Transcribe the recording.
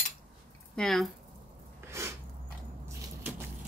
Now,